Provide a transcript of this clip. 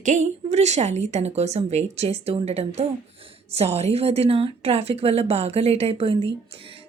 వృషాలి తన కోసం వెయిట్ చేస్తూ ఉండటంతో, సారీ వదిన, ట్రాఫిక్ వల్ల బాగా లేట్ అయిపోయింది.